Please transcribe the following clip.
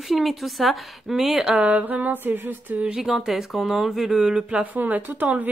Filmer tout ça, mais vraiment c'est juste gigantesque. On a enlevé le plafond, on a tout enlevé.